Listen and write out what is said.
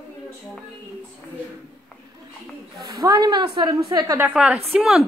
Vale, minha senhora, não sei cadê a Clara. Se mandou.